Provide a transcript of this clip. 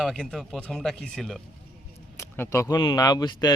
কিন্তু প্রথমটা কি ছিল? তখন না বুঝতে।